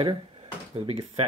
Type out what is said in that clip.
With a big fat